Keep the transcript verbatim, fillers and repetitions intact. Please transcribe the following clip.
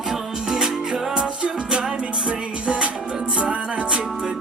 คนเดียว 'Cause you drive me crazy ประธานาธิบ